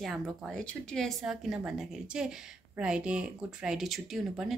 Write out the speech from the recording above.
हाम्रो कलेज छुट्टी रहेछ, किन भन्दाखेरि चाहिँ Friday, good Friday छुट्टी हुनुपर्ने।